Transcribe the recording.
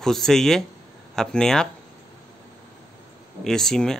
खुद से ये अपने आप एसी में।